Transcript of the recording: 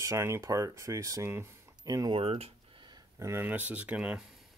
Shiny part facing inward, and then this is gonna